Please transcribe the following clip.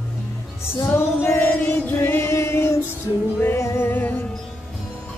So many dreams to win.